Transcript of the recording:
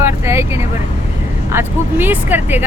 वाटतंय, आहे की नाही बरं? आज खूप मिस करते.